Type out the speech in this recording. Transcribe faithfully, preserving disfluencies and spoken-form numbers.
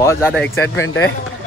बहुत ज़्यादा एक्साइटमेंट है।